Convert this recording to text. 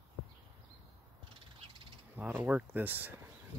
A lot of work this